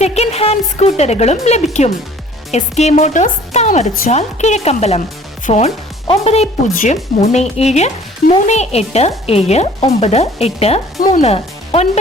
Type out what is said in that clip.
Second hand സ്കൂട്ടറുകളും ലഭിക്കും. SK Motors, Thamarachal, Kizhakkambalam. Phone 9037387983. 9.